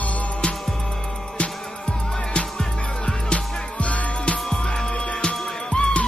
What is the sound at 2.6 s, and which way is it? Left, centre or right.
Music, left.